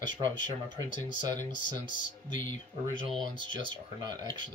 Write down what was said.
I should probably share my printing settings since the original ones just are not actually